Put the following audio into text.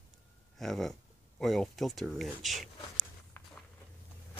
have a oil filter wrench.